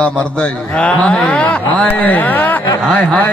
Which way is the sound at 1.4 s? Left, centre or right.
Left.